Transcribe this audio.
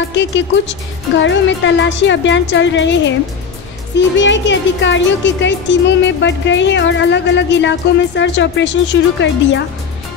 इलाके के कुछ घरों में तलाशी अभियान चल रहे हैं। सीबीआई के अधिकारियों की कई टीमों में बंट गए हैं और अलग अलग इलाकों में सर्च ऑपरेशन शुरू कर दिया।